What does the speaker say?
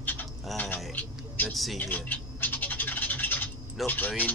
Alright, let's see here. Nope, I mean.